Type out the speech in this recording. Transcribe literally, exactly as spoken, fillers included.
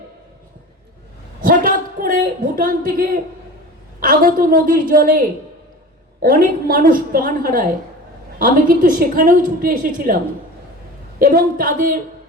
হঠাৎ করে ভুটান থেকে আগত নদীর জলে অনেক মানুষ প্রাণ হারায়। আমি কিন্তু সেখানেও ছুটে এসেছিলাম এবং তাদের।